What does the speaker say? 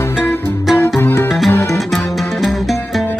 (no speech)